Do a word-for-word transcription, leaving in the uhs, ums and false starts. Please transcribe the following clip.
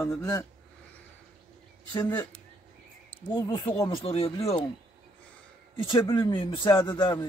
Dediler. Şimdi buzlu su koymuşlar oraya, biliyor musun? İçebilir miyim, müsaade eder mi?